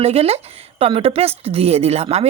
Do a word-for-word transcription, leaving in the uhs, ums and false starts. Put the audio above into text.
গেলে tomato paste দিয়ে দিলাম আমি।